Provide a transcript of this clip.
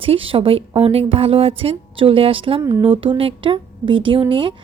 সবাই অনেক ভালো আছেন। চলে আসলাম নতুন একটা ভিডিও নিয়ে।